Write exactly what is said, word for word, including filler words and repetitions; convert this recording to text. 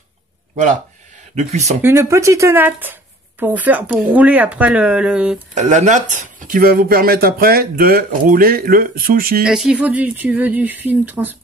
Voilà, de cuisson. Une petite natte pour faire, pour rouler après le, le... La natte qui va vous permettre après de rouler le sushi. Est-ce qu'il faut du, tu veux du film transparent?